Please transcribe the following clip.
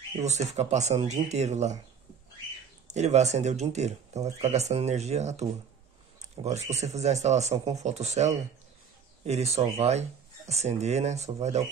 E você ficar passando o dia inteiro lá, ele vai acender o dia inteiro. Então vai ficar gastando energia à toa. Agora, se você fizer a instalação com fotocélula, ele só vai acender, né? Só vai dar o